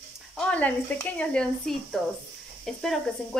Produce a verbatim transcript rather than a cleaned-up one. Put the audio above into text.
Hola mis pequeños leoncitos, espero que se encuentren.